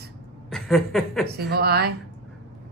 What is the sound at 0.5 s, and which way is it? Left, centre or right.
Chuckle, centre.